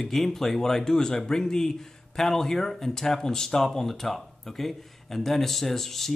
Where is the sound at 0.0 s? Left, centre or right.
Centre.